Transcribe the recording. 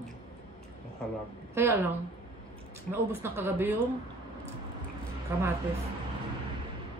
Masarap. Kaya lang, naubos na kagabi yung kamatis.